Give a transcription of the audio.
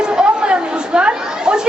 Olmayan uzlar o.